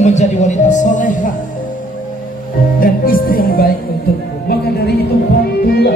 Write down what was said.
Menjadi wanita soleha dan istri yang baik untukku. Maka dari itu bantulah.